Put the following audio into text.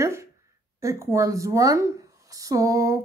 Equals 1, so.